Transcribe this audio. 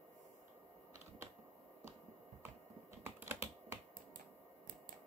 (no speech)